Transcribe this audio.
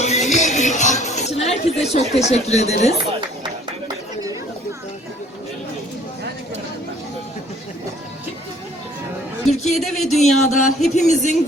İçin herkese çok teşekkür ederiz. Türkiye'de ve dünyada hepimizin